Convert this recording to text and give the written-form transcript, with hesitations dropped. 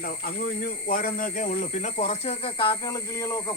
അങ്ങും ഇങ്ങും ഓരോന്നൊക്കെ ഉള്ളു. പിന്നെ കുറച്ചൊക്കെ കാക്കകളും കിളികളും ഒക്കെ.